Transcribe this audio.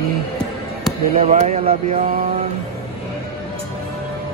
Dile bye al avión.